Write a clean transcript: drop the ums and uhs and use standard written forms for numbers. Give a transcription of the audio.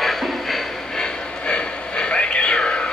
Thank you, sir.